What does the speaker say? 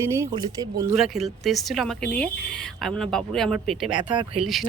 হোলিতে বন্ধুরা খেলতে এসেছিলো আমাকে নিয়ে। আমি বললাম বাবুরে আমার পেটে ব্যথা, খেলিস না।